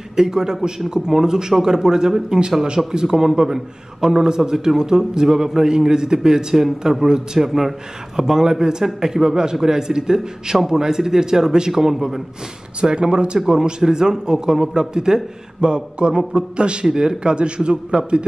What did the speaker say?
এই কয়টা কোশ্চেন খুব মনোযোগ সহকারে পড়ে যাবেন, ইনশাল্লাহ সব কিছু কমন পাবেন। অন্যান্য সাবজেক্টের মতো যেভাবে আপনার ইংরেজিতে পেয়েছেন, তারপরে হচ্ছে আপনার বাংলায় পেয়েছেন, একইভাবে আশা করি আইসিটিতে সম্পূর্ণ আইসিটিতে এর চেয়ে আরও বেশি কমন পাবেন। সো এক নম্বর হচ্ছে কর্মসৃজন ও কর্মপ্রাপ্তিতে বা কর্মপ্রত্যাশীদের কাজের সুযোগ প্রাপ্তিতে।